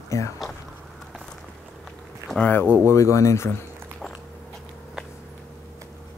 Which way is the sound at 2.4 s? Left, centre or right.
Left.